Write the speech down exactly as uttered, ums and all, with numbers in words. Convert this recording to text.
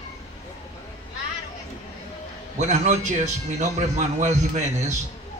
Buenas noches, mi nombre es Manuel Jiménez.